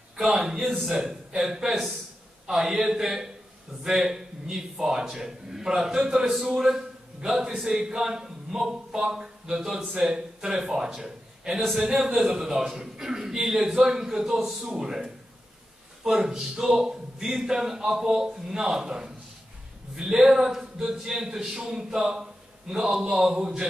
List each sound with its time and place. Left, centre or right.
0.2 s a man's voice: centre
0.8 s a man's voice: centre
16.2 s a man's voice: centre